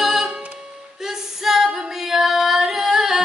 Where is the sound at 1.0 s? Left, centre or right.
Centre.